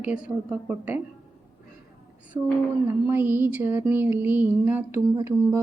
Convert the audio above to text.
ಸ್ವಲ್ಪ ಕೊಟ್ಟೆ. ಸೊ ನಮ್ಮ ಈ ಜರ್ನಿಯಲ್ಲಿ ಇನ್ನೂ ತುಂಬ ತುಂಬ.